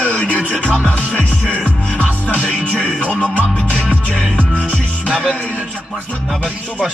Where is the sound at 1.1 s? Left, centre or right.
Right.